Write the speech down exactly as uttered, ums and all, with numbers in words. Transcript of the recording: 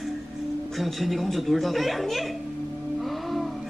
그냥 제니가 혼자 놀다가.